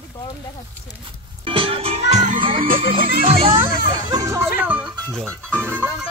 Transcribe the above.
গরম দেখাচ্ছে। জল।